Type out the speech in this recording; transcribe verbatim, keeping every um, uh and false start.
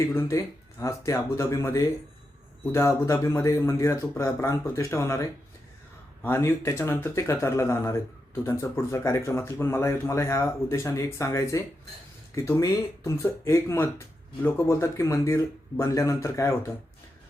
इकडून ते आज ते अबुधाबीमध्ये, उद्या अबुधाबीमध्ये मंदिराचं प्र प्राणप्रतिष्ठा होणार आहे आणि त्याच्यानंतर ते कतारला जाणार आहेत. तो त्यांचा पुढचा कार्यक्रम असेल. पण मला तुम्हाला ह्या उद्देशाने एक सांगायचे की तुम्ही तुमचं एक मत, लोक बोलतात की मंदिर बनल्यानंतर काय होतं.